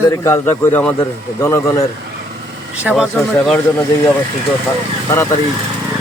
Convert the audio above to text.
এই কাজটা করে আমাদের জনগণের সেবার জন্য যে আমরা তাড়াতাড়ি।